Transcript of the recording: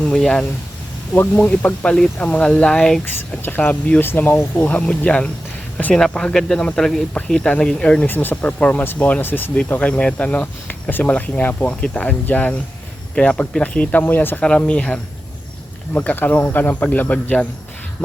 Mo yan. Huwag mong ipagpalit ang mga likes at saka views na makukuha mo dyan. Kasi napakaganda naman talaga ipakita naging earnings mo sa performance bonuses dito kay Meta, no? Kasi malaki nga po ang kitaan dyan. Kaya pag pinakita mo yan sa karamihan, magkakaroon ka ng paglabag dyan.